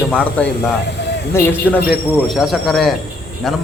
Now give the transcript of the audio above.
ಮಾಡ್ತಾ ಇಲ್ಲ. ಇನ್ನು ಎಷ್ಟು ದಿನ ಬೇಕು ಶಾಸಕರೇ?